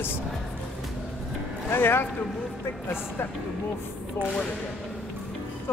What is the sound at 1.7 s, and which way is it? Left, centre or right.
Speech, left.